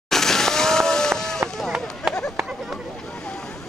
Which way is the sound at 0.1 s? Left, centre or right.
Centre.